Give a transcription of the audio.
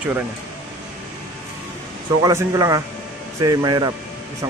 Tsura niya. So kalasin ko lang ha, kasi mahirap. Isang